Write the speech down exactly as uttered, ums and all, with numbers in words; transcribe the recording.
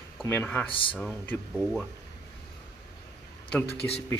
Comendo ração, de boa. Tanto que esse peixe